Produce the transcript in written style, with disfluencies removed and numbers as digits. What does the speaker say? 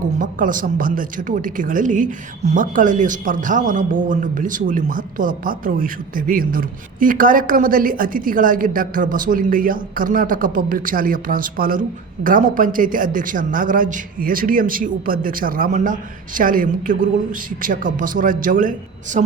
ಮಕ್ಕಳ ಸಂಬಂಧ ಚಟುವಟಿಕೆಗಳಲ್ಲಿ ಮಕ್ಕಳಲ್ಲಿ ಸ್ಪರ್ಧಾ ಮನೋಭಾವವನ್ನು ಬೆಳೆಸುವಲ್ಲಿ ಮಹತ್ವದ ಪಾತ್ರ ವಹಿಸುತ್ತವೆ ಎಂದರು. ಈ ಕಾರ್ಯಕ್ರಮದಲ್ಲಿ ಅತಿಥಿಗಳಾಗಿ ಡಾಕ್ಟರ್ ಬಸವಲಿಂಗಯ್ಯ, ಕರ್ನಾಟಕ ಪಬ್ಲಿಕ್ ಶಾಲೆಯ ಪ್ರಾಂಶುಪಾಲರು, ಗ್ರಾಮ ಪಂಚಾಯಿತಿ ಅಧ್ಯಕ್ಷ ನಾಗರಾಜ್, ಎಸ್ಡಿಎಂಸಿ ಉಪಾಧ್ಯಕ್ಷ ರಾಮಣ್ಣ, ಶಾಲೆಯ ಮುಖ್ಯ ಗುರುಗಳು, ಶಿಕ್ಷಕ ಬಸವರಾಜ್ ಜವಳೆ.